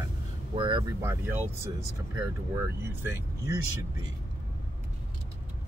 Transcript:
Where everybody else is compared to where you think you should be.